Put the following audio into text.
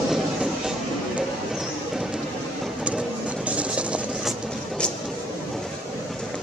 (no speech)